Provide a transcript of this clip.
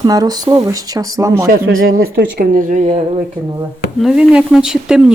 Наросло, весь час ламати. Ну, зараз вже листочки внизу я викинула. Ну він як наче темніє.